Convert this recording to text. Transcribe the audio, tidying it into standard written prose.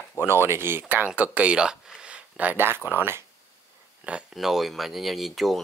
Bộ nồi này thì căng cực kỳ rồi. Đây, đát của nó này. Đấy, nồi mà anh em nhìn chuông.